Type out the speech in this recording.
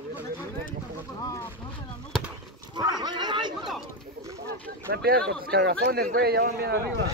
No empieces con tus cagazones, güey, ya van bien arriba.